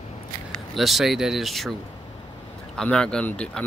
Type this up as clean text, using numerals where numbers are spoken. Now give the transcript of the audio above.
Let's say that is true. I'm not